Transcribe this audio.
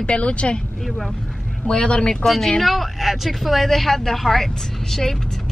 Peluche. You will. Voy a dormir con él. Did you know at Chick-fil-A they had the heart-shaped?